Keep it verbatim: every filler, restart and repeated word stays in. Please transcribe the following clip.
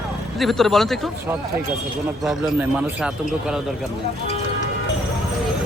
যদি ভিতরে বলেন তো একটু। সব ঠিক আছে, কোনো প্রবলেম নেই, মানুষের আতঙ্ক করার দরকার নেই।